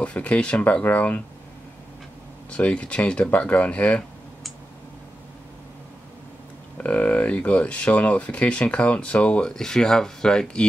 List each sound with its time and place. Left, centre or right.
0.0 s speech: centre
2.5 s speech: centre
6.8 s speech: centre